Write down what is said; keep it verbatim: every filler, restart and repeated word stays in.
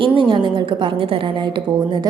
ഇന്ന് ഞാൻ നിങ്ങൾക്ക് പറഞ്ഞു തരാനായിട്ട് പോകുന്നത്.